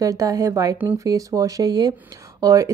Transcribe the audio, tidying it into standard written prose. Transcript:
करता है। Whitening face wash है ये और।